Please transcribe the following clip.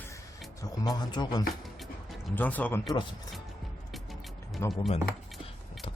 자, 구멍 한쪽은 운전석은 뚫었습니다. 넣어보면 딱.